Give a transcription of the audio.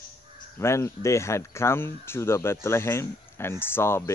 When they had come to the Bethlehem and saw.